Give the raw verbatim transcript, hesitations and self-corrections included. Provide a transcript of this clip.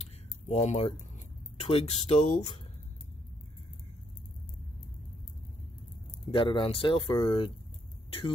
Walmart twig stove. Got it on sale for two.